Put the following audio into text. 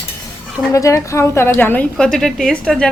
তোমরা যারা খাও তারা জানোই কতটা টেস্ট, আর যারা